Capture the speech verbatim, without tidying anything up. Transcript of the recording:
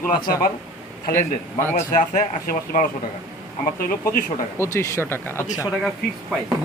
এগুলো আছে আবার থাইল্যান্ডের, বাংলাদেশে আছে আশেপাশে বারোশো টাকা, আমার তো হলো পঁচিশশো টাকা। পঁচিশশো টাকা, আচ্ছা। পঁচিশশো টাকা ফিক্স প্রাইস।